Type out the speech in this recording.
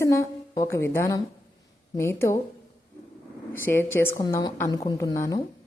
ఒక విధానం మీతో షేర్ చేసుకుందాం అనుకుంటున్నాను.